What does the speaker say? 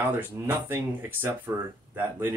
Now there's nothing except for that linear.